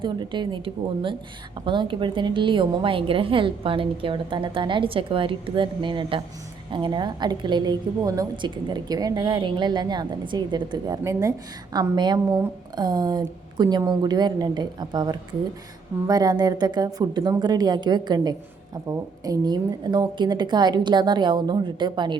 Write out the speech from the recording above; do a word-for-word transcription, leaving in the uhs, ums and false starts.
കൊണ്ടിട്ട് എഴുന്നേറ്റ് പോന്ന്. അപ്പോൾ നോക്കിയപ്പോഴത്തേനും ലിയോമ്മ ഭയങ്കര ഹെൽപ്പാണ് എനിക്ക് അവിടെ തന്നെ തന്നെ അടിച്ചൊക്കെ വാരിയിട്ട് തരണേണ് കേട്ടോ. അങ്ങനെ അടുക്കളയിലേക്ക് പോന്നു. ചിക്കൻ കറിക്ക് വേണ്ട കാര്യങ്ങളെല്ലാം ഞാൻ തന്നെ ചെയ്തെടുത്തു. കാരണം ഇന്ന് അമ്മയും അമ്മവും കുഞ്ഞമ്മവും കൂടി വരുന്നുണ്ട്. അപ്പോൾ അവർക്ക് വരാൻ നേരത്തൊക്കെ ഫുഡ് നമുക്ക് റെഡിയാക്കി വെക്കണ്ടേ. അപ്പോൾ ഇനിയും നോക്കി നിന്നിട്ട് കാര്യമില്ലയെന്നറിയാവുന്ന കൊണ്ടിട്ട് പണി.